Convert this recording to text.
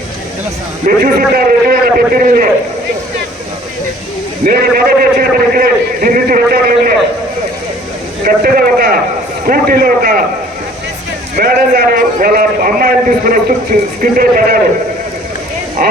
మీరు చూస్తుంటారు, 2018లో నేను మొదటి వచ్చినప్పుడు ఇక్కడే దీని నుంచి వచ్చే టైంలో కరెక్ట్గా ఒక స్కూటీలో ఒక మేడం గారు వాళ్ళ అమ్మాయిని తీసుకుని వస్తూ స్కిడ్ పడ్డారు.